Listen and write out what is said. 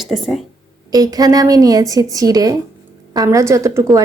আসতেছে। এইখানে আমি নিয়েছি চিড়ে। আমরা যতটুকু।